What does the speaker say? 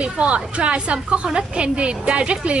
Before, try some coconut candy directly.